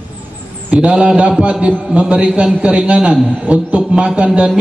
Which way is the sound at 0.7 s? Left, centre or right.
Right.